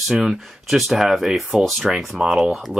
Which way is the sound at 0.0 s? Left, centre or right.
Centre.